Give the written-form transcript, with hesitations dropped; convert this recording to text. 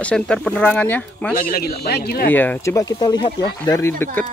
Senter penerangannya, Mas. Lagi. Iya, coba kita lihat ya dari dekat.